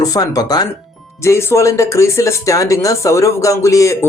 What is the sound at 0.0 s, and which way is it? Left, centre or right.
Speech, left.